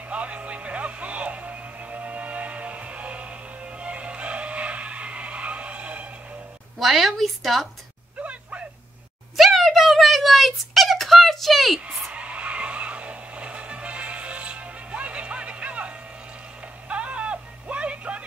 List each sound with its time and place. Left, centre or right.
0.1 s music: right
6.8 s a woman's voice: centre
8.2 s a sound: right
9.4 s a sound: centre
12.1 s vehicle: right
16.9 s music: right